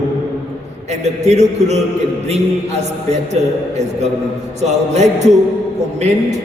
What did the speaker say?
And the Thirukkural can bring us better as governance. So I would like to commend.